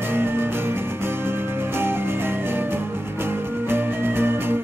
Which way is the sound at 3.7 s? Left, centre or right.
Right.